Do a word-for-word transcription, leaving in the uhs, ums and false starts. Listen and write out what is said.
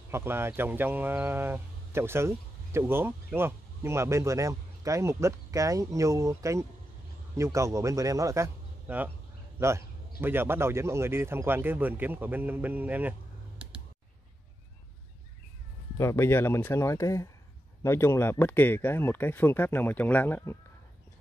Hoặc là trồng trong uh, chậu sứ, chậu gốm, đúng không? Nhưng mà bên vườn em, cái mục đích, cái nhu cái nhu cầu của bên vườn em nó là khác. Đó. Rồi, bây giờ bắt đầu dẫn mọi người đi tham quan cái vườn kiếm của bên bên em nha. Rồi bây giờ là mình sẽ nói cái, nói chung là bất kỳ cái một cái phương pháp nào mà trồng lan á.